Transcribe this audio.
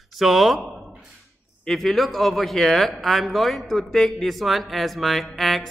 So, if you look over here, I'm going to take this one as my x.